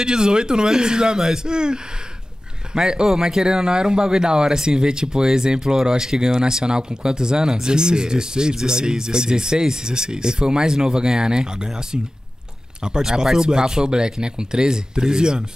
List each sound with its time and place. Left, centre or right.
0.0 s speech: right